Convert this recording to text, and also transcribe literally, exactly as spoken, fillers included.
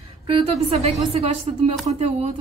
Pro YouTube saber que você gosta do meu conteúdo.